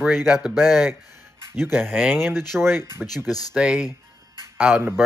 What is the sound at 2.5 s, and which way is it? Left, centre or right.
Speech, centre.